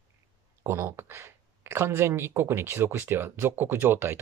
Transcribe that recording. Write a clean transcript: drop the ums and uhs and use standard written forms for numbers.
この完全に一国に帰属しては属国状態。